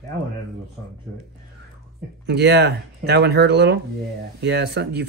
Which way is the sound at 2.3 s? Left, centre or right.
Right.